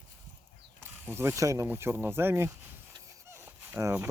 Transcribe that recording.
В звичайному чорноземі.